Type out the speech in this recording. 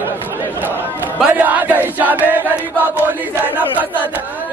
भाई आ गई शामे गरीबा बोली ज़ैनब का सदा।